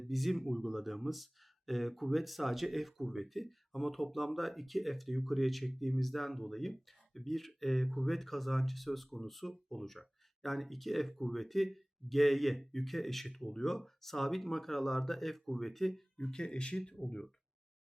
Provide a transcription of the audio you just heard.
Bizim uyguladığımız kuvvet sadece F kuvveti ama toplamda 2F de yukarıya çektiğimizden dolayı bir kuvvet kazancı söz konusu olacak. Yani 2F kuvveti G'ye, yüke eşit oluyor. Sabit makaralarda F kuvveti yüke eşit oluyordu.